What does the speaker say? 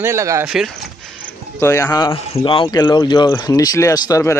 लगा है फिर तो यहाँ गांव के लोग जो निचले स्तर में।